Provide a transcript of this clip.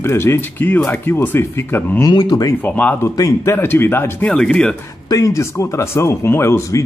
A gente que aqui você fica muito bem informado, tem interatividade, tem alegria, tem descontração, como é os vídeos.